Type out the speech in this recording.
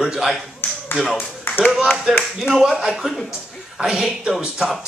You know, there are a lot there. You know what? I couldn't. I hate those top